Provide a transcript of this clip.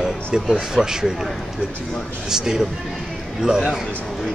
They're both frustrated with the state of love.